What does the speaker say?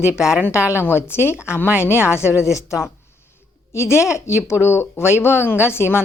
పేరంటాలం వచ్చి అమ్మాయిని ఆశీర్వదిస్తాం. ఇదే ఇప్పుడు వైభవంగా సీమంతం.